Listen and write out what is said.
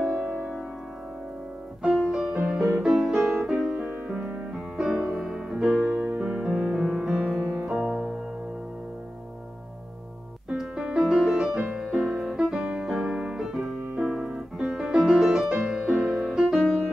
(no speech)